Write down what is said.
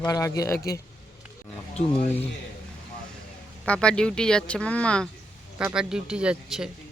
আবার আগে আগে। চুমু। পাপা ডিউটি যাচ্ছে মাম্মা, পাপা ডিউটি যাচ্ছে।